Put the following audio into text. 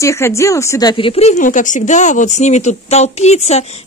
Всех отделов сюда перепрыгнул, как всегда, вот с ними тут толпится.